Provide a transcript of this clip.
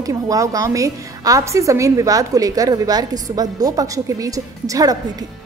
कि महुआव गांव में आपसी जमीन विवाद को लेकर रविवार की सुबह दो पक्षों के बीच झड़प हुई थी।